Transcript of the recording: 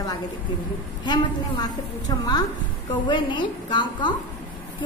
आगे देखते रहिए। हेमंत ने माँ से पूछा, माँ कौवे ने कांव कांव।